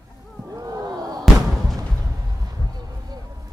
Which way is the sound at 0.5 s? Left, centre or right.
Right.